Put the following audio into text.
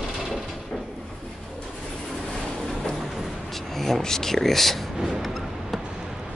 I'm just curious.